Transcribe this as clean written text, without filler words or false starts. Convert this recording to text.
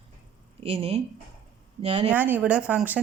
ഇനി ഞാനിവിടെ ഫംഗ്ഷൻ.